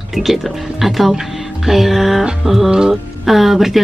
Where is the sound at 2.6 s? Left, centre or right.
Right.